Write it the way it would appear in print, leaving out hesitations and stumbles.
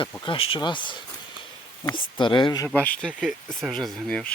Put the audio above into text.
Поки що раз. Старе вже, бачите, яке це вже згнивше.